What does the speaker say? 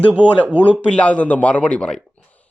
ഇതുപോലെ ഉളുപ്പില്ലാതെ നിന്ന് മറുപടി പറയും.